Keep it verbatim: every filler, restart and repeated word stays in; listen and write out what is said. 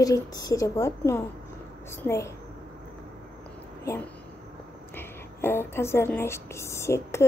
Десе де болады, но осындай, иә. Қазір мына жерге.